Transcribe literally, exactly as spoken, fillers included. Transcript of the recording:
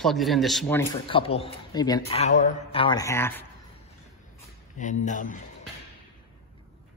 Plugged it in this morning for a couple, maybe an hour, hour and a half. And um,